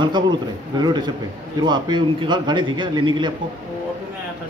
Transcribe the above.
मलकापुर उतरे railway station पे, फिर वहाँ पे उनकी गाड़ी थी क्या लेने के लिए आपको? वो ऑटो में आया था।